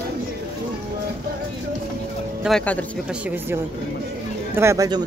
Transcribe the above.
Давай кадр тебе красиво сделаю. Давай обойдем.